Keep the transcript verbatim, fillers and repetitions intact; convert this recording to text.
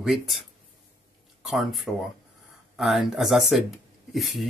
With corn flour. And as I said, if you